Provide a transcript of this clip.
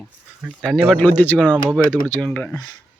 தண்ணி பாட்டில் ஊற்றி வச்சுக்கணும், அப்பப்போ எடுத்து குடிச்சுக்கணுன்றேன்.